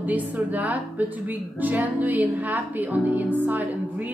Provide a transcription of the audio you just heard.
This or that, but to be genuine happy on the inside and really.